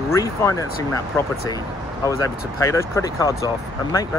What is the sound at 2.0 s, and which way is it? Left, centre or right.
Speech, centre.